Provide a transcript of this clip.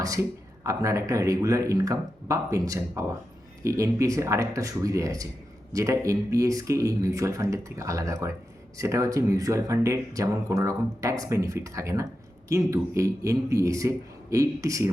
মাসে আপনার একটা রেগুলার ইনকাম বা পেনশন পাওয়া। এই এনপিএসের আরেকটা সুবিধে আছে, যেটা এনপিএসকে এই মিউচুয়াল ফান্ডের থেকে আলাদা করে। সেটা হচ্ছে মিউচুয়াল ফান্ডের যেমন কোনো রকম ট্যাক্স বেনিফিট থাকে না, কিন্তু এই এনপিএসে 80Cর।